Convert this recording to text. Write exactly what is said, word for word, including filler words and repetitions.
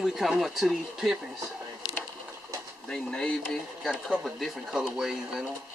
We come up to these Pippins. They navy, got a couple of different colorways in them.